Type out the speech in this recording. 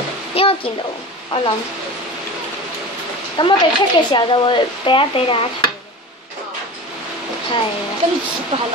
應該見到，我諗。咁我哋出嘅時候就會俾一俾大家睇。係啊。今次快樂。